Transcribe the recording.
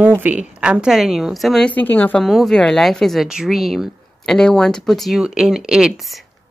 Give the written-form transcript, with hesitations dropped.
Movie. I'm telling you, someone is thinking of a movie or life is a dream and they want to put you in it.